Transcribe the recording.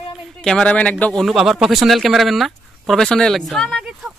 Cameraman একদম অনুপ, আমাৰ professional cameraman না, প্ৰফেচনেল একদম।